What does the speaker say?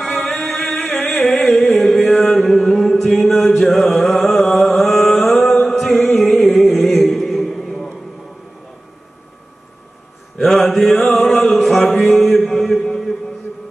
أنت نجاتي، يا ديار الحبيب.